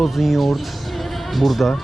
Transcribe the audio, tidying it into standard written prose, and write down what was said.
Frozen yoğurt burada.